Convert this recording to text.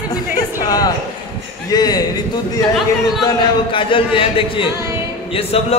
हाँ, ये रितु दी है, ये नूतन है, वो काजल जी है। देखिए ये सब लोग।